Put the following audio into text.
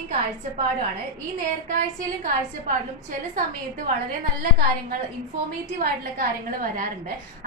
കാഴ്ചപ്പാടുമാണ്. ഈ നേർക്കാഴ്ചയിലും കാഴ്ചപ്പാടിലും ചില സമയത്ത് വളരെ നല്ല കാര്യങ്ങൾ, ഇൻഫോർമേറ്റീവ് ആയിട്ടുള്ള കാര്യങ്ങൾ വരാറുണ്ട്.